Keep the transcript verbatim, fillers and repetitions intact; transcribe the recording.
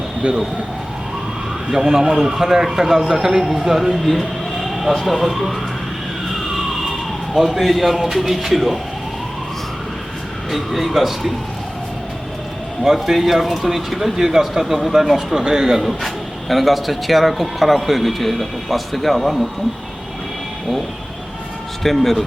বেরোবে। যেমন আমার ওখানে একটা গাছ দেখালেই বুঝতে পারবেন যে গাছটা হয়তো ভয় পেয়ে যাওয়ার মতনই ছিল। এই এই গাছটি ভয় পেয়ে যাওয়ার মতনই ছিল যে গাছটা তো বোধহয় নষ্ট হয়ে গেল, কেন গাছটার চেহারা খুব খারাপ হয়ে গেছে। দেখো পাশ থেকে আবার নতুন ও স্টেম বেরোচ্ছে।